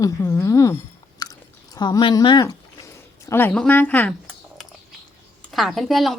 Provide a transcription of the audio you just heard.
หอมมันมาก อร่อยมากๆค่ะ ค่ะเพื่อนๆลอง